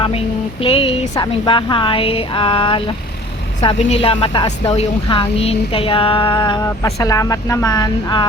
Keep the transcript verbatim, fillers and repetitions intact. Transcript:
Aming place, sa aming bahay, ah, sabi nila mataas daw yung hangin, kaya pasalamat naman. Ah,